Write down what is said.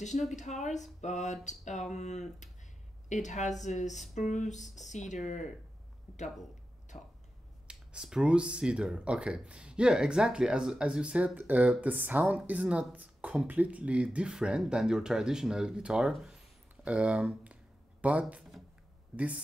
Traditional guitars, but it has a spruce cedar double top. Spruce cedar. Okay. Yeah, exactly. As you said, the sound is not completely different than your traditional guitar, but this.